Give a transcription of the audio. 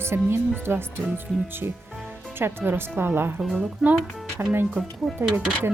Мінус 2 стоїть вночі. Четверо склала агроволокно, гарненько вкутає, дитина.